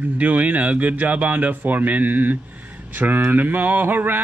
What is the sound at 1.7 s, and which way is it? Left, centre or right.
Speech, right.